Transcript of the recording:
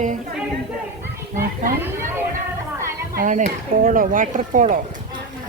ആഹാ. ആണ് polo, water polo.